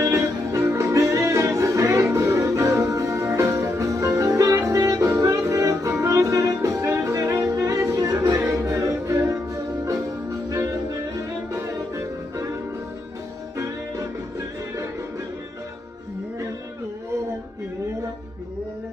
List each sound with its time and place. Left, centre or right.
0.0 s music: right
10.5 s music: right